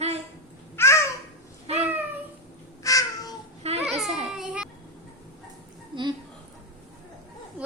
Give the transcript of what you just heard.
Hi. Hi. Hi. ऐसे hi.